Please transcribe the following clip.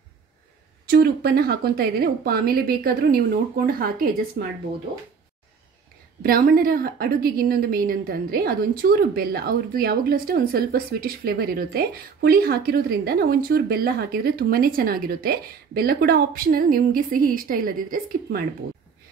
ಚೂರು ಉಪ್ಪನ್ನು ಹಾಕೊತಾ ಇದ್ದೇನೆ. ಉಪ್ಪು ಆಮೇಲೆ ಬೇಕಾದರೂ ನೀವು ನೋಡ್ಕೊಂಡು ಹಾಕಿ ಅಡ್ಜಸ್ಟ್ ಮಾಡ್ಬೋದು. ಬ್ರಾಹ್ಮಣರ ಅಡುಗೆಗೆ ಇನ್ನೊಂದು ಮೇನ್ ಅಂತಂದರೆ ಅದೊಂಚೂರು ಬೆಲ್ಲ. ಅವ್ರದ್ದು ಯಾವಾಗಲೂ ಅಷ್ಟೇ ಒಂದು ಸ್ವಲ್ಪ ಸ್ವೀಟಿಶ್ ಫ್ಲೇವರ್ ಇರುತ್ತೆ. ಹುಳಿ ಹಾಕಿರೋದ್ರಿಂದ ನಾವು ಒಂಚೂರು ಬೆಲ್ಲ ಹಾಕಿದರೆ ತುಂಬಾ ಚೆನ್ನಾಗಿರುತ್ತೆ. ಬೆಲ್ಲ ಕೂಡ ಆಪ್ಷನಲ್, ನಿಮಗೆ ಸಿಹಿ ಇಷ್ಟ ಇಲ್ಲದಿದ್ದರೆ ಸ್ಕಿಪ್ ಮಾಡ್ಬೋದು.